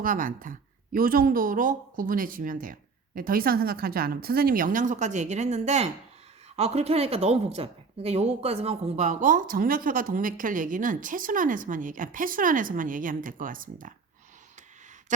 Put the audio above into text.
많다. 요 정도로 구분해 주면 돼요. 더 이상 생각하지 않으면 선생님이 영양소까지 얘기를 했는데 그렇게 하니까 너무 복잡해. 그러니까 요거까지만 공부하고 정맥혈과 동맥혈 얘기는 체순환에서만 폐순환에서만 얘기하면 될 것 같습니다. 자,